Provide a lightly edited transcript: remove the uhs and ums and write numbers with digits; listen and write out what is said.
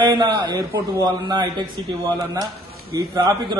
అయినా ఎయిర్పోర్ట్ పోవాలన్నా, hitech city పోవాలన్నా ఈ ట్రాఫిక్.